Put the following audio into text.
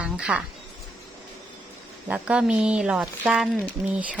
างค่ะ แล้วก็มีหลอดสั้นมี